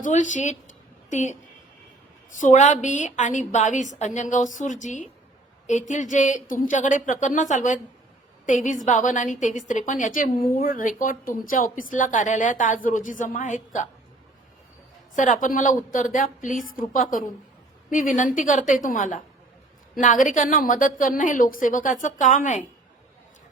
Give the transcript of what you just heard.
मजूल sheet ती 16B आणि 22 अंजनगाव सुर्जी येथील जे तुमच्याकडे प्रकरणं चालू आहेत 2352 आणि 2353 याचे मूळ रेकॉर्ड तुमच्या ऑफिसला, कार्यालयात आज रोजी जमा आहेत का? सर, आपण मला उत्तर द्या प्लीज, कृपा करून. मी विनंती करते तुम्हाला. नागरिकांना मदत करणं हे लोकसेवकाचं काम आहे.